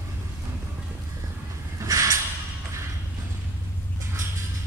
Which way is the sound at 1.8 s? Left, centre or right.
Right.